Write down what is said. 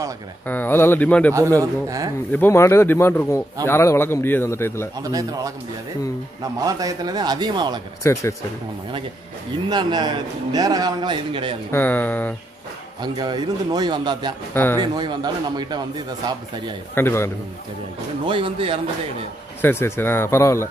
வளர்க்குறேன். அது நல்ல டிமாண்ட் எப்பவுமே இருக்கும். எப்பவும் மழை டயத்துல டிமாண்ட் இருக்கும். யாராலும் வளர்க்க முடியாது அந்த டயத்துல. அந்த டயத்துல வளர்க்க முடியாது. நான் மழை டயத்துல தான் அதிகமாக வளர்க்குறேன். சரி சரி சரி. ஆமாம், எனக்கு இன்னும் நேர காலங்களாம் எதுவும் கிடையாது. அங்க இருந்து நோய் வந்தா தான், அப்படியே நோய் வந்தாலும் நம்ம கிட்ட வந்து இதை சாப்பிட்டு சரியாயிரும். கண்டிப்பா கண்டிப்பா. சரியாயிரும். நோய் வந்து இறந்ததே கிடையாது. சரி சரி சரி. பரவாயில்ல.